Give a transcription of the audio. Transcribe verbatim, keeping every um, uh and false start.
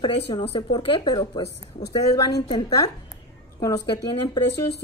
Precio, no sé por qué, pero pues ustedes van a intentar con los que tienen precio.